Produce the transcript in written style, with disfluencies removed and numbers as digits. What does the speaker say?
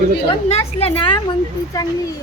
कोण नसलं ना मग ती चांगली.